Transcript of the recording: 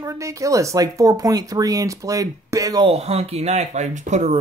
Ridiculous. Like 4.3 inch blade, big old hunky knife. I just put a